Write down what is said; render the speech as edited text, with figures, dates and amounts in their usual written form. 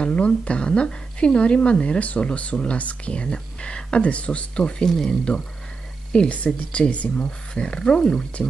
Allontana fino a rimanere solo sulla schiena. Adesso sto finendo il 16° ferro, l'ultimo.